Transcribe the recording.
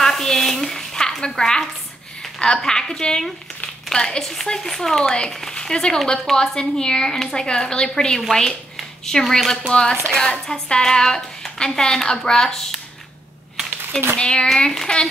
Copying Pat McGrath's packaging, but it's just like this little, like, there's like a lip gloss in here, and it's like a really pretty white shimmery lip gloss. I gotta test that out. And then a brush in there. And